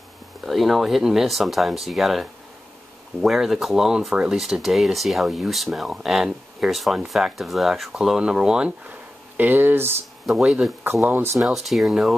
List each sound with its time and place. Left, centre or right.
0.5 s speech: centre
9.4 s speech: right
10.2 s speech: centre
11.1 s speech: right
11.4 s speech: centre